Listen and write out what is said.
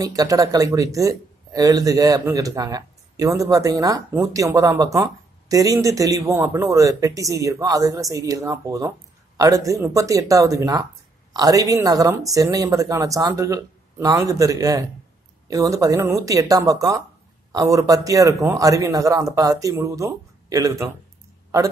கட்டடக்கலை குறித்து எழுதுக அப்படின்னு கேட்டிருக்காங்க. இது வந்து பார்த்தீங்கன்னா 109ஆம் பக்கம் தெரிந்து தெளிவோம் அப்படின்னு ஒரு பெட்டி செய்தி இருக்கும். அது இருக்கிற செய்தி எழுதுனா போதும். அடுத்து 38வது வினா, அறிவின் நகரம் சென்னை என்பதற்கான சான்றுகள் 4 தருக. இது வந்து பார்த்தீங்கன்னா 108ஆம் பக்கம் ஒரு பத்தியாக இருக்கும். அறிவின் நகரம் அந்த பத்தி முழுவதும் எழுதணும். அடுத்து.